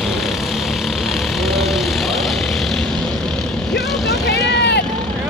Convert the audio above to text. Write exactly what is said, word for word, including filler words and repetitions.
You go, Kaden!